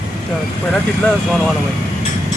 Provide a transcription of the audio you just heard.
तर पहिला तिथलं सॉल्व व्हायला पाहिजे.